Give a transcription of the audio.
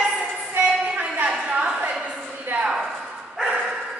Stay behind that jump and just lead out.